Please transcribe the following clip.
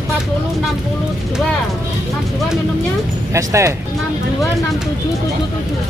40 62 62 minumnya Es teh. 62 67 77.